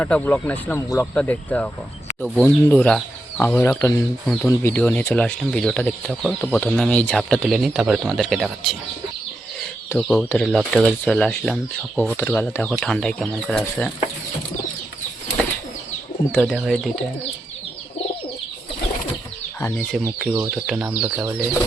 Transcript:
একটা ব্লগ নিয়ে আসলাম, ব্লগটা দেখতে থাকো। তো বন্ধুরা, আবার একটা নতুন ভিডিও নিয়ে চলে আসলাম, ভিডিওটা দেখতে থাকো। তো প্রথমে আমি এই ঝাপটা তুলে নিই, তারপরে তোমাদেরকে দেখাচ্ছি। তো কবুতরের লফটের কাছে চলে আসলাম। সব কবুতরগুলো দেখো ঠান্ডায় কেমন করে আছে। তো দেখো এদিকে, আর নিচে মুখী কবুতরটা নামলো কেবলে।